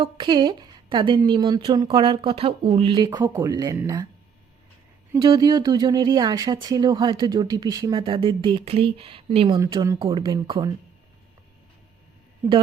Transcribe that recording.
লক্ষ্যে তাদের নিমন্ত্রণ করার কথা উল্লেখও করলেন না। যদিও দুজনেরই আশা ছিল হয়তো জটি পিসিমা তাদের দেখলেই নিমন্ত্রণ করবেন খন।